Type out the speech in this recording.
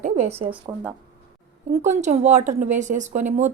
వేసేసుకుందాం. ఇంకొంచెం వాటర్ను వేసేసుకొని మూత.